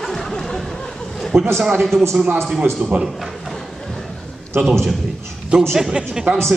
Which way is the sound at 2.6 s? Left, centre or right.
Right.